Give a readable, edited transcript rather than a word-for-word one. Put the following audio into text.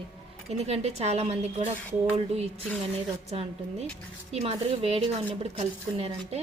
ఎందుకంటే చాలామందికి కూడా కోల్డ్ ఇచ్చింగ్ అనేది వచ్చా ఉంటుంది. ఈ మాదిరిగా వేడిగా ఉన్నప్పుడు కలుపుకున్నారంటే.